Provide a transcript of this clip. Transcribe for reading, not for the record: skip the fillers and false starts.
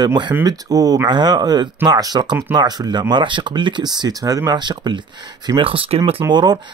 محمد ومعها 12، رقم 12 ولا، ما راحش يقبل لك ال site هذا، ما راحش يقبل لك. فيما يخص كلمة المرور.